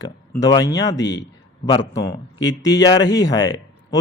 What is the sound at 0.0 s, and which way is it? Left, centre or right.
A man's voice, centre.